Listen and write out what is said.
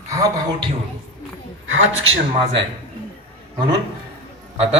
हा भाव ठेवून हाच क्षण माझा आहे म्हणून आता.